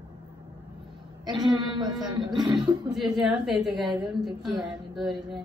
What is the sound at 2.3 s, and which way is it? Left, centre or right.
Speech, centre.